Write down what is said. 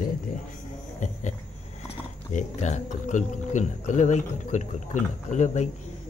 दे। कुल कुल कुल कुल नकल भाई, कुल कुल कुल कुल नकल भाई।